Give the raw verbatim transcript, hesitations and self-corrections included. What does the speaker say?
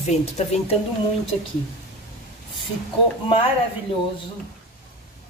Vento, tá ventando muito aqui. Ficou maravilhoso.